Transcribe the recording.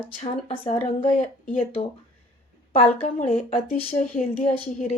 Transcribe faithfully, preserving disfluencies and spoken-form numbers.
छान असा रंग येतो. पालकामुळे अतिशय हेल्दी अशी ही.